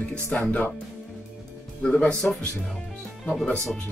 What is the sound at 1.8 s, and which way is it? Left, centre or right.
Speech, centre.